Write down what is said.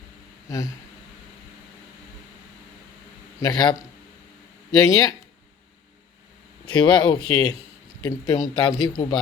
นะครับ อย่างเงี้ย ถือว่าโอเค เป็นตามที่ครูบา